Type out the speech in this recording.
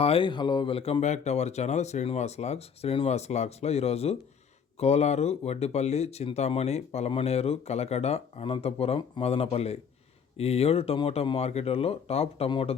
Hi, hello, welcome back to our channel Srinivas vlogs. Srinivas లాగ్స్లో ఈరోజు కోలారు, వడ్డిపల్లి, చింతామణి, పలమనేరు, కలకడ, అనంతపురం, మదనపల్లి ఈ 7 tomato మార్కెట్లలో top tomato.